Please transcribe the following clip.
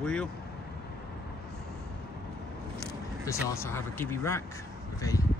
Wheel. Does also have a Givi rack with a